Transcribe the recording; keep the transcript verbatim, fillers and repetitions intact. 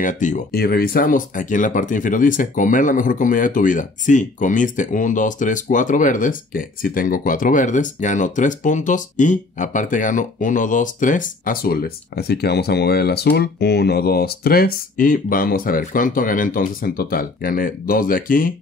Negativo. Y revisamos aquí en la parte inferior dice comer la mejor comida de tu vida. Si comiste uno, dos, tres, cuatro verdes, que si tengo cuatro verdes, gano tres puntos y aparte gano uno, dos, tres azules. Así que vamos a mover el azul, uno, dos, tres y vamos a ver cuánto gané entonces en total. Gané dos de aquí,